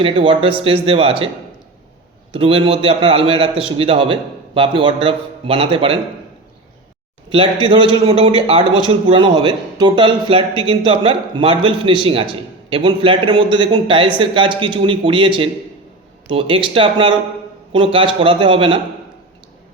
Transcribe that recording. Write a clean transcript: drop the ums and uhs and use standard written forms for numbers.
একটি wardrobe space দেওয়া আছে, তো রুমের মধ্যে আপনার আলমারি রাখতে সুবিধা হবে বা আপনি ওয়ার্ড্রব বানাতে পারেন। ফ্ল্যাটটি ধরে চলুন মোটামুটি 8 বছর পুরানো হবে। টোটাল ফ্ল্যাটটি কিন্তু আপনার মার্বেল ফিনিশিং আছে এবং ফ্ল্যাটের মধ্যে দেখুন টাইলসের কাজ কিছু উনি করিয়েছেন, তো এক্সট্রা আপনার কোনো কাজ করাতে হবে না।